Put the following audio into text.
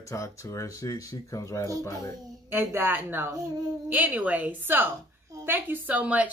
Talk to her. She comes right up on it. And that, no. Anyway, so thank you so much.